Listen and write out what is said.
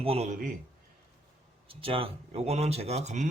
번호들이 진짜 요거는 제가.